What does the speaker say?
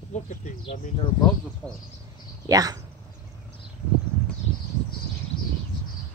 Look at these. I mean, they're above the pole. Yeah.